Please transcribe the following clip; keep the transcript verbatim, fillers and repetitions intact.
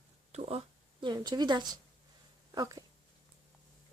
Tu o, nie wiem, czy widać. Ok.